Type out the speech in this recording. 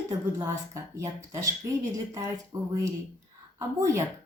Будь ласка, як пташки відлітають у вирій, або як